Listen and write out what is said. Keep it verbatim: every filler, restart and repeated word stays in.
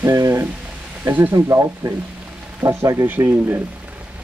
Äh, es ist unglaublich, was da geschehen ist.